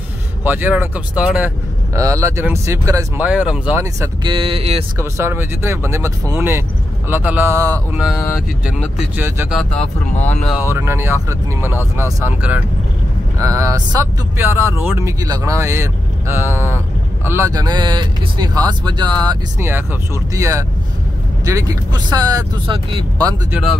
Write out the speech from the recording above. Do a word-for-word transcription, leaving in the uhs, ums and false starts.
ख्वाजे राना कब्रिस्तान है। अल्लाह जन्नत नसीब करे इस माह रमज़ान ही सदके इस कब्रिस्तान में जितने बंदे मदफून हैं, अल्लाह ताला उन्हां की जन्नत च जगह अता फरमान और इन्हां दी आखिरत नी मनाज़िलां आसान करन। सब तो प्यारा रोड मिगी लगना है, अल्लाह जाने इसनी खास वजह इसनी है खूबसूरती है जेह्ड़ी कि कुसै तुसां की बंद जेह्ड़ा।